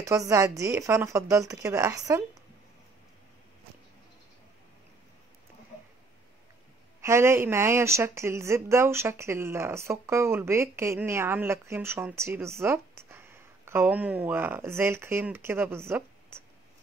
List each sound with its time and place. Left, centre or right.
0.0 s speech: centre
7.0 s speech: centre